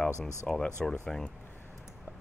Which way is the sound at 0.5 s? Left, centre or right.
Centre.